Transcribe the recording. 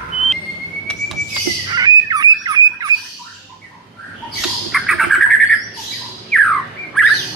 (no speech)